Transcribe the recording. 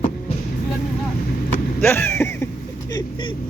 เดือนหนึ่งแล้ว